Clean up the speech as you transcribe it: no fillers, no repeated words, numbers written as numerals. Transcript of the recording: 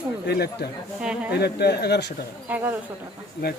এই লাইটটা, হ্যাঁ। এই লাইটটা 1100 টাকা। 1100 টাকা। লাইট।